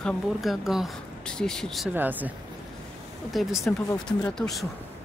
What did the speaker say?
Hamburga go 33 razy. Tutaj występował w tym ratuszu.